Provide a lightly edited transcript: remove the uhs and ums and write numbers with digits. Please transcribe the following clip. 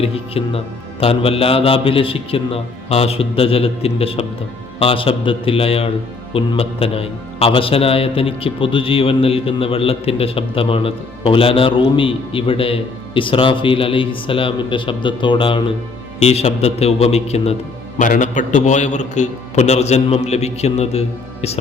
ആഗ്രഹിക്കുന്ന, താൻ വല്ലാതെ അഭിലഷിക്കുന്ന ആ ശുദ്ധജലത്തിന്റെ ശബ്ദം. ആ ശബ്ദത്തിൽ അയാൾ ഉന്മത്തനായി. അവശനായ തനിക്ക് പൊതുജീവൻ നൽകുന്ന വെള്ളത്തിന്റെ ശബ്ദമാണത്. മൗലാന റൂമി ഇവിടെ ഇസ്രാഫീൽ അലൈഹിസ്സലാമിന്റെ ശബ്ദത്തോടാണ് ഈ ശബ്ദത്തെ ഉപമിക്കുന്നത്. മരണപ്പെട്ടുപോയവർക്ക് പുനർജന്മം ലഭിക്കുന്നത്.